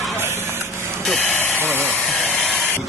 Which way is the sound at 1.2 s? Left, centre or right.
Left.